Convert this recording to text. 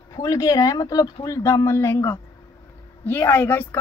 Full घेरा है, मतलब फुल दामन लहंगा। ये आएगा इसका।